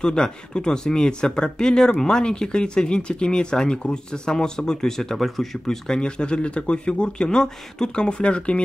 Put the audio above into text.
То да, тут у нас имеется пропеллер, маленький, как говорится, винтик имеется, они крутятся само собой, то есть это большущий плюс, конечно же, для такой фигурки, но тут камуфляжик имеется.